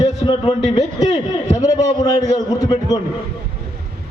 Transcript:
చేస్తున్నటువంటి వ్యక్తి చంద్రబాబు నాయుడు గారు, గుర్తుపెట్టుకోండి.